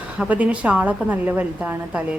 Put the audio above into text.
അപ്പോൾ ഇതിന് ഷാളൊക്കെ നല്ല വലുതാണ്, തലയിൽ.